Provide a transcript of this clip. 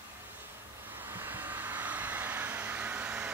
(no speech)